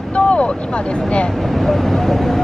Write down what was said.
と今ですね。